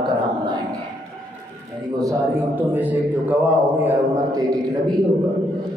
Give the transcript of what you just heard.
कर हम लाएंगे। यानी वो सारी उम्मतों में से एक जो गवाह हो गया, हर उम्मत एक एक नबी होगा।